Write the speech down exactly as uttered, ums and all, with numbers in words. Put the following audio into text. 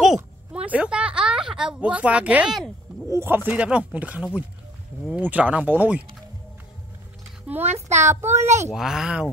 អូ Monster អឺ Volkswagen អូខំស៊ីតែម្ដងមកទៅខាងនោះវិញអូច្រើនណាស់បងប្អូនអើយ Monster Police។ វ៉ាវ។